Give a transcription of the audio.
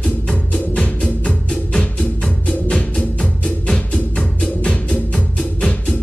(no speech)